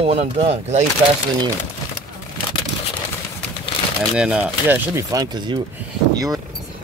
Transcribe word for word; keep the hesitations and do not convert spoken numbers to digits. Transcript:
When I'm done, because I eat faster than you. And then, uh, yeah, it should be fine because you, you were.